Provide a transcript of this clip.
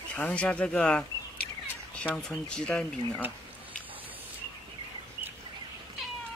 尝一下这个乡村鸡蛋饼啊。